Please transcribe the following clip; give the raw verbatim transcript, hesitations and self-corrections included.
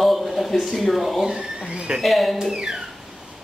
Of his two-year-old. And.